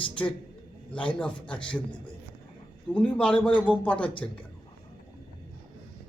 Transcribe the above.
State line of action দেবে। তো উনি বারে বারে বোম পাঠাচ্ছেন কেন?